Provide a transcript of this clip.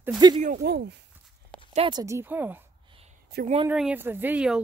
The video, whoa, that's a deep hole. If you're wondering if the video